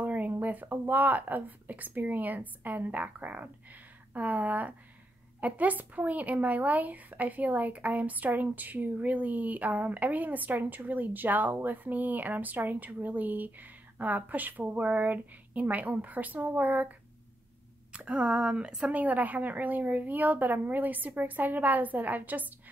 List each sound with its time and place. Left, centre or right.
0.0 s speech: right
17.9 s speech: centre
18.9 s speech: right